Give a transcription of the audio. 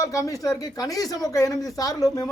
కమిషనర్కి కనీసం ఒక 8 సార్లు మేము.